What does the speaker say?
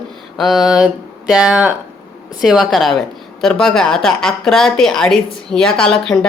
त्या सेवा कराव्यात. तर बघा, आता 11 ते 2:30 या कालखंडात.